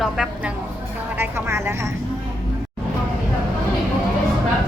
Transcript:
รอแป๊บหนึ่งก็ได้เข้ามาแล้วค่ะ